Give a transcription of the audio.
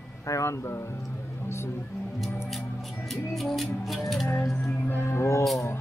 台湾的老师。哇。